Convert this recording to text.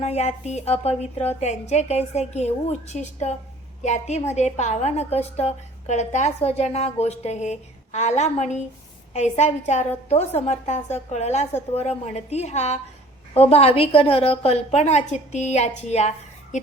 याती अपवित्र त्यांचे कैसे घेऊ उच्छिष्ट. यातीमध्ये पावन कष्ट कळता स्वजना गोष्ट हे. आला मनी ऐसा विचार तो समर्थास कळला सत्वर. म्हणती हा अभाविक नर कल्पना चित्ती याचिया.